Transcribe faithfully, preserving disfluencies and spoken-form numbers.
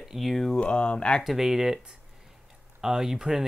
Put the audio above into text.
You um, activate it. Uh, you put in the